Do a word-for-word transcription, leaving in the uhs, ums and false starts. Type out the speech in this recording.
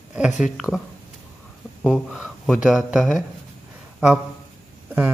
Acid को वो हो जाता है। आप।